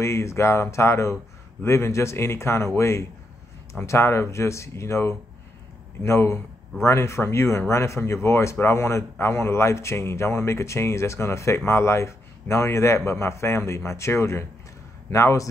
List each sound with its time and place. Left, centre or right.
0.0 s speech: left